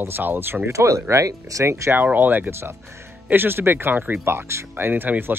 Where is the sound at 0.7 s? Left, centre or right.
Right.